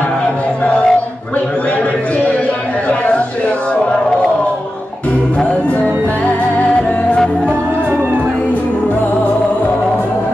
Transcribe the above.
With liberty and justice for all. Doesn't matter how far away you roam.